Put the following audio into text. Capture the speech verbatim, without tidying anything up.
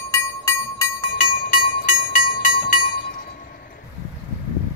(no speech)